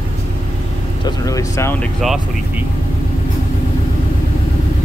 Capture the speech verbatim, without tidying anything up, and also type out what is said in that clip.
Doesn't really sound exhaust leaky.